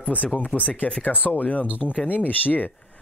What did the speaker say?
Você, como que você quer ficar só olhando, não quer nem mexer.